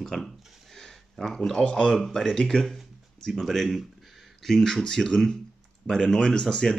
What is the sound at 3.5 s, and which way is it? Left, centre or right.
Speech, centre.